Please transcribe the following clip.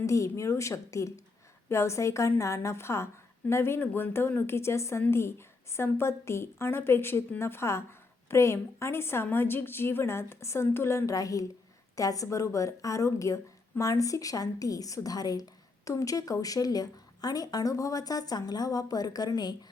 संधी मिळू शकतील. व्यावसायिकांना नफा, नवीन गुंतवणुकीच्या संधी, संपत्ती, अनपेक्षित नफा, प्रेम आणि सामाजिक जीवनात संतुलन राहील. त्याचबरोबर आरोग्य, मानसिक शांती सुधारेल. तुमचे कौशल्य आणि अनुभवाचा चांगला वापर करणे.